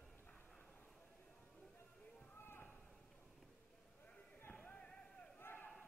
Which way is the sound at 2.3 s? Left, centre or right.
Left.